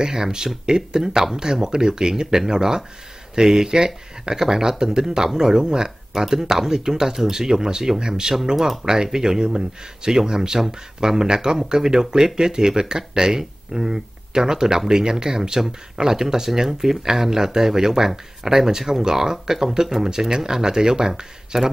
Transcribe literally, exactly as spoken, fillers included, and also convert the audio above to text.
Cái hàm sum if tính tổng theo một cái điều kiện nhất định nào đó. Thì cái à, các bạn đã từng tính tổng rồi đúng không ạ? Và tính tổng thì chúng ta thường sử dụng là sử dụng hàm sum đúng không? Đây, ví dụ như mình sử dụng hàm sum và mình đã có một cái video clip giới thiệu về cách để um, cho nó tự động điền nhanh cái hàm sum, đó là chúng ta sẽ nhấn phím Alt và dấu bằng. Ở đây mình sẽ không gõ cái công thức mà mình sẽ nhấn Alt dấu bằng. Sau đó.